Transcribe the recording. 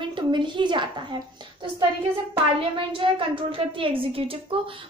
मिल ही जाता है। तो इस तरीके से पार्लियामेंट जो है कंट्रोल करती है एग्जीक्यूटिव को।